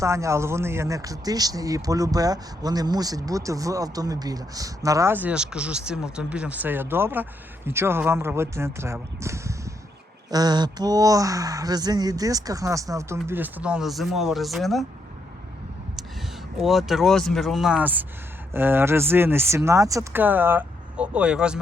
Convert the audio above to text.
Стані, але вони є не критичні і полюбе вони мусять бути в автомобілі. Наразі, я ж кажу, з цим автомобілем все є добре, нічого вам робити не треба. По резині і дисках у нас на автомобілі встановлена зимова резина. От розмір у нас резини 17, ой, розмір.